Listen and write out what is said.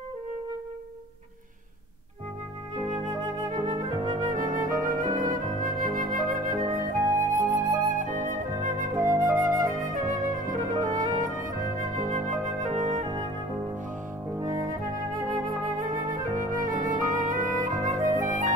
(no speech)